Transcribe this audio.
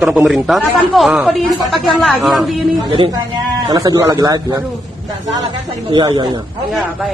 Pemerintah. Alasan kok di ini kok pakaian lagi yang di ini. Jadi karena saya juga lagi live ya. Iya. Ya, baik.